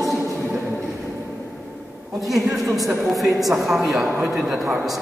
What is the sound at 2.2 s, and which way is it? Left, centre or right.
A man's voice, centre.